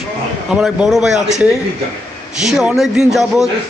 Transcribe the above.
আমার এক বড় ভাই আছে, সে অনেক দিন যাবৎ।